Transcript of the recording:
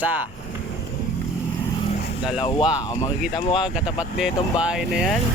Isa. Dalawa. O, makikita mo ka, katapat nitong bahay na yan.